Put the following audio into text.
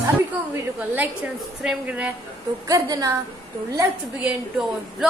अभी को वीडियो को like channel subscribe करना है तो कर देना। तो let's begin to our vlog.